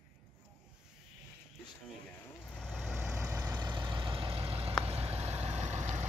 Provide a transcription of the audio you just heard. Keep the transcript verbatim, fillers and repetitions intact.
Ish qilmagan.